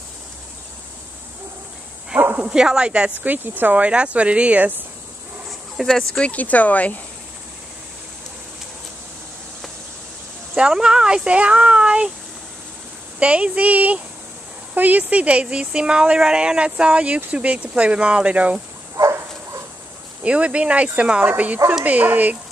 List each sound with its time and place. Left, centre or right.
2.1 s speech: right
2.5 s speech: centre
3.2 s speech: right
5.5 s dog: centre
6.1 s speech: left
10.5 s speech: centre
13.2 s speech: right
20.2 s speech: centre